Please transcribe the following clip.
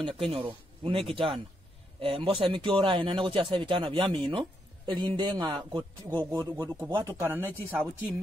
Kenyoro buna ekichana mbosemi ki oraenane gochia ase ebichana biamino erinde ng'a kobwatukana ne chisabu.